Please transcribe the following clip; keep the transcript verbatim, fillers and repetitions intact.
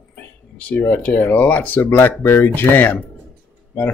You can see right there, lots of blackberry jam. Matter